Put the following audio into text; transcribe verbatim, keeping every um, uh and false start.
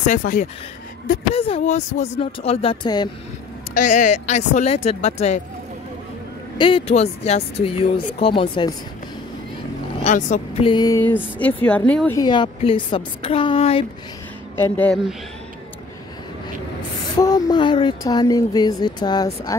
Safer here. The place I was was not all that uh, uh, isolated, but uh, it was just to use common sense. Also, please, if you are new here, please subscribe. And um, for my returning visitors, I